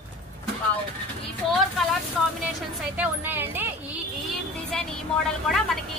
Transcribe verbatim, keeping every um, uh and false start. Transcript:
Wow. ఈ four colours combinations అయితే ఉన్నాయండి. ఈ ఈ డిజైన్, ఈ మోడల్ కూడా మనకి.